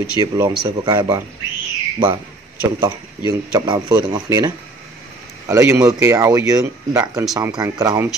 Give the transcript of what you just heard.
ជាប្រឡងសិស្សពូកែបាទបាទចឹងតោះយើងចាប់ដើមធ្វើទាំងអស់គ្នាណា។ឥឡូវយើងមើលគេឲ្យយើងដាក់កន្សោមខាងក្រោម។